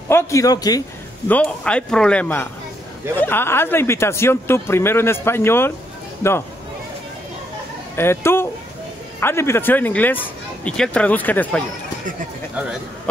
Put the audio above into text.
Okidoki, no hay problema. Haz la invitación tú primero en español. No. Tú haz la invitación en inglés y que él traduzca en español. All right.